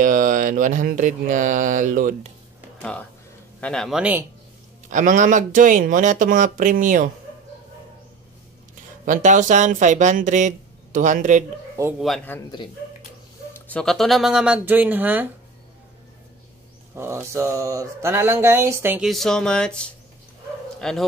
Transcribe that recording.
100 nga load. Ha. Kana mo ni. Ang mga mag-join mo ni ato mga premyo. 1,000, 500, 200 ug 100. So kato na mga mag-join ha. Oo, so tana lang guys. Thank you so much. And hope